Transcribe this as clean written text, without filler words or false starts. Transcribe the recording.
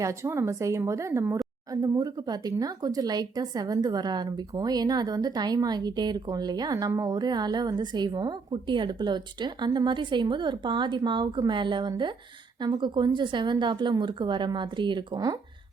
ஆச்சும் நம்ம செய்யும்போது அந்த முறுக்கு பார்த்திங்கன்னா கொஞ்சம் லைட்டாக செவந்து வர ஆரம்பிக்கும். ஏன்னா அது வந்து டைம் ஆகிட்டே இருக்கும் இல்லையா? நம்ம ஒரு ஆளை வந்து செய்வோம் குட்டி அடுப்பில் வச்சுட்டு. அந்த மாதிரி செய்யும்போது ஒரு பாதி மாவுக்கு மேலே வந்து நமக்கு கொஞ்சம் செவந்தாப்பில் முறுக்கு வர மாதிரி இருக்கும்.